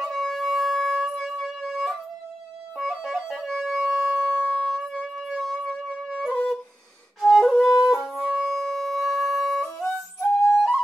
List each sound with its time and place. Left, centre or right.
0.0 s wind instrument: centre
2.8 s music: centre
4.4 s music: centre
4.6 s music: centre
7.2 s flute: centre
7.8 s music: centre
8.5 s music: centre